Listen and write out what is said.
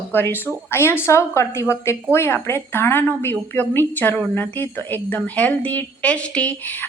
કરીશું. અહીંયા સર્વ કરતી વખતે કોઈ આપણે ધાણાનો બી ઉપયોગની જરૂર નથી. તો એકદમ હેલ્ધી, ટેસ્ટી.